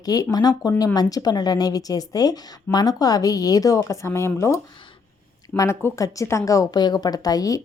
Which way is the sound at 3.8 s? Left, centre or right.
Left.